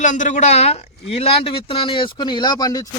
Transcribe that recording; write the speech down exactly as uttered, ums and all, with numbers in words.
అందరూ కూడా ఇలాంటి విత్తనాన్ని వేసుకుని ఇలా పండించుకుని.